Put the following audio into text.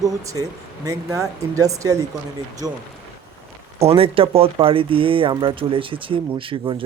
হচ্ছে মেঘনা industrial economic zone. অনেকটা পথ পাড়ি দিয়ে আমরা চলে এসেছি মুন্সিগঞ্জ।